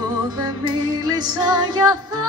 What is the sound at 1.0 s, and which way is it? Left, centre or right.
Music, centre.